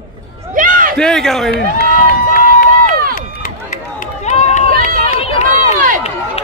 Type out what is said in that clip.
Yes! There you go, Aiden. Come on!